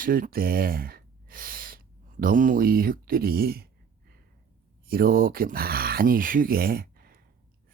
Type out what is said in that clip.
쓸 때 너무 이 흙들이 이렇게 많이 휘게.